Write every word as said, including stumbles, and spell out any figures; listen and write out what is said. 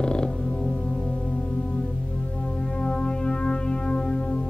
(no speech)